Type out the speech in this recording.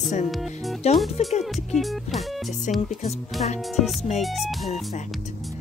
Don't forget to keep practicing because practice makes perfect.